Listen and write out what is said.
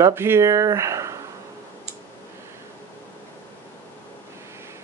Up here.